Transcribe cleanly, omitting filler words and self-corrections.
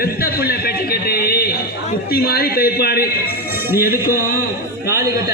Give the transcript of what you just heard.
பெத்த புள்ள பேச்சு கேட்டு புத்தி மாதிரி போயிருப்பாரு. நீ எதுக்கும் தாலி கட்ட.